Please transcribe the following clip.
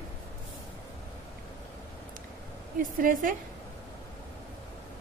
इस तरह से।